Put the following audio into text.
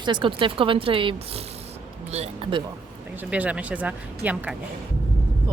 W Tesco tutaj w Coventry i było. Także bierzemy się za jamkanie.